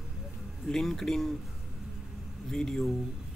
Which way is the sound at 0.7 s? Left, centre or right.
Centre.